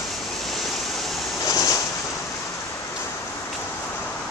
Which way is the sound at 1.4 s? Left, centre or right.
Left.